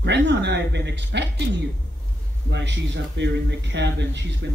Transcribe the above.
Grandma and I have been expecting you. Why, she's up there in the cabin. She's been